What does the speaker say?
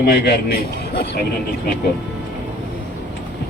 గారిని అభినందించమని కోరు.